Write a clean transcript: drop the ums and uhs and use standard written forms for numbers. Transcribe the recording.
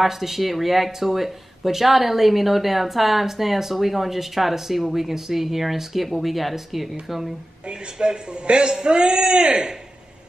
Watch the shit, react to it. But y'all didn't leave me no damn timestamp, so we gonna just try to see what we can see here and skip what we gotta skip, you feel me? Be respectful. Best friend!